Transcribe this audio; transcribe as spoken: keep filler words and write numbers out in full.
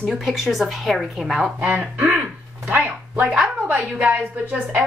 New pictures of Harry came out, and mm, damn. Like, I don't know about you guys, but just